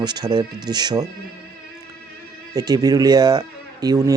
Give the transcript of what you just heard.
অনুষ্ঠানের দৃশ্য। এটি বিরুলিয়া ইউনিয়ন।